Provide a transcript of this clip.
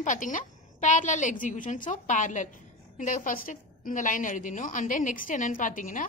பார்த்தீங்கன்னா parallel execution. So parallel இந்த first இந்த லைன் எழுதிடணும். And then next என்னன்னு பார்த்தீங்கன்னா